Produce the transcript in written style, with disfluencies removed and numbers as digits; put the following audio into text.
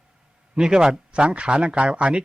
นี่คือว่าสังขารร่างกายอนิจ